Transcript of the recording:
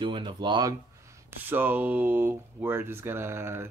Doing the vlog. So we're just gonna